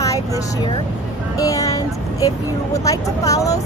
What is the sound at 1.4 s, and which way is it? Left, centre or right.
Speech, centre.